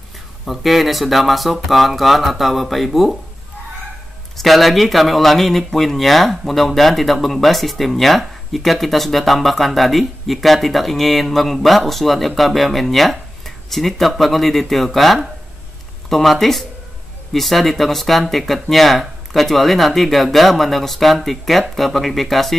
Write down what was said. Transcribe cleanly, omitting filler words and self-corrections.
Oke, ini sudah masuk kawan-kawan atau Bapak Ibu. Sekali lagi kami ulangi ini poinnya, mudah-mudahan tidak berubah sistemnya. Jika kita sudah tambahkan tadi, jika tidak ingin merubah usulan RKBMN-nya, sini tidak perlu didetailkan, otomatis bisa diteruskan tiketnya, kecuali nanti gagal meneruskan tiket ke verifikasi.